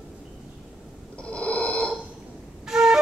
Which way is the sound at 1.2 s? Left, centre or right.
Left.